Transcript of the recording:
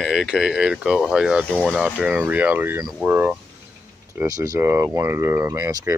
AKA the GOAT. How y'all doing out there in reality in the world? This is one of the landscape.